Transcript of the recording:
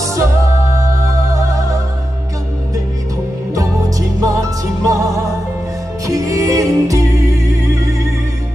想跟你同度甜蜜甜蜜片段。